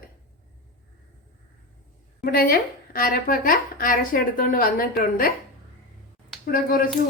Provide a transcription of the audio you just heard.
ഇവിടെ ഞാൻ അരപ്പൊക്കെ അരച്ചെടുത്തുകൊണ്ട് വന്നിട്ടുണ്ട്. ഇവിടെ കുറച്ച്